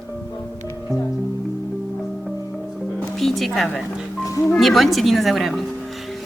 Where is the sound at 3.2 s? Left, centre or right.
Centre.